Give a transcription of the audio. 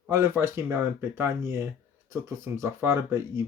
Ale właśnie miałem pytanie, co to są za farby i